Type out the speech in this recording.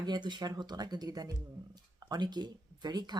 আগে এত শেয়ার হতো না, কিন্তু ইদানিং অনেকেই ভেরি।